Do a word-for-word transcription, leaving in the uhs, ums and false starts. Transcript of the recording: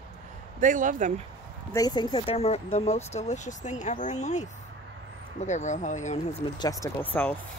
They love them. They think that they're mo- the most delicious thing ever in life. Look at Rogelio and his majestical self.